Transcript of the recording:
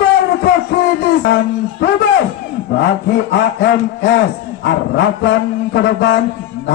Kaki di bebas bagi AMS, arahkan ke depan.